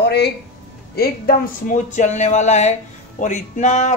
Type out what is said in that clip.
और एकदम स्मूथ चलने वाला है और इतना।